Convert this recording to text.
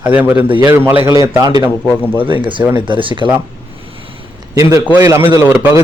அதே மாதிரி இந்த 7 மலைகளையும் தாண்டி நம்ம போகும்போது இங்கே சிவனை தரிசிக்கலாம். இந்த கோயில் அமைந்துள்ள ஒரு பகுதி.